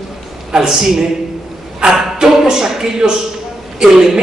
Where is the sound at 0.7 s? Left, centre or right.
Centre.